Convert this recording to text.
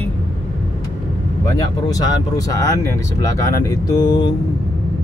Banyak perusahaan-perusahaan yang di sebelah kanan itu.